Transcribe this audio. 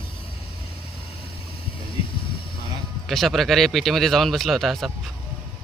कशा प्रकारे पेटीमध्ये जाऊन बसला होता हा साप.